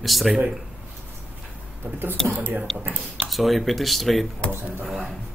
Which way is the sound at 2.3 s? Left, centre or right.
Right.